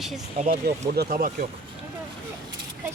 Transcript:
Tabak yok. Burada tabak yok.